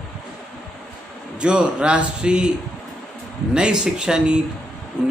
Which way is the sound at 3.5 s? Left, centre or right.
Centre.